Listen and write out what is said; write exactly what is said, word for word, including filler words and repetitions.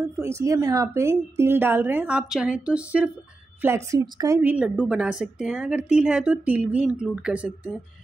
तो इसलिए हम यहाँ पे तिल डाल रहे हैं। आप चाहें तो सिर्फ फ्लैक्स सीड्स का ही भी लड्डू बना सकते हैं, अगर तिल है तो तिल भी इंक्लूड कर सकते हैं।